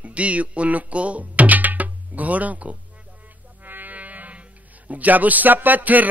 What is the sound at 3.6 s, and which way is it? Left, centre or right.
Music, right.